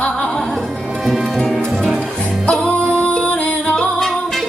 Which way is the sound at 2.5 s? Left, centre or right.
Left.